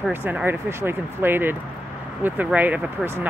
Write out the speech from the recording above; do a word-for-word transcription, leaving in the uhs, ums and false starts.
Person artificially conflated with the right of a person.